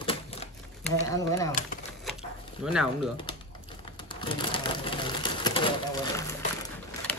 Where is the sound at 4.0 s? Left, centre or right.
Centre.